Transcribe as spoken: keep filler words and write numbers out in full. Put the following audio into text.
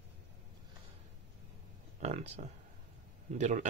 انت نديرو.